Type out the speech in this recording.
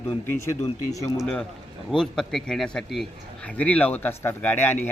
200-300 200-300 मुलं रोज पत्ते खेळण्यासाठी हजेरी लावत असतात. गाड्या आणि.